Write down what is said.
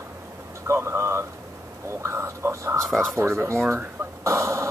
Let's fast forward a bit more.